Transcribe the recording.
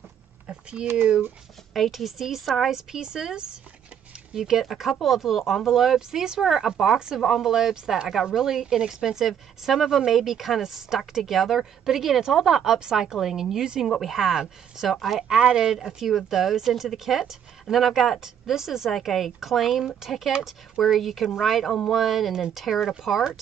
A few ATC size pieces. You get a couple of little envelopes. These were a box of envelopes that I got really inexpensive. Some of them may be kind of stuck together, but again, it's all about upcycling and using what we have. So I added a few of those into the kit. And then I've got, this is like a claim ticket where you can write on one and then tear it apart.